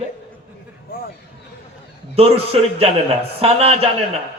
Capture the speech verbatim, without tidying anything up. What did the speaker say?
দরুদ শরীফ জানে না, সানা জানে না।